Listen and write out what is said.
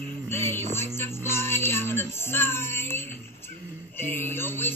They like to fly out of sight. They always